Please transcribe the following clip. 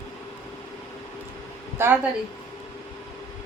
তাড়াতাড়ি।